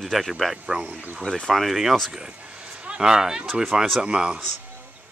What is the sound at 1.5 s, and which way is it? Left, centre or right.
Speech, centre.